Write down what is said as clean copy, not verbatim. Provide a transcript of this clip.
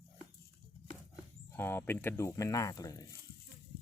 ห่อเป็นกระดูกแม่นาคเลย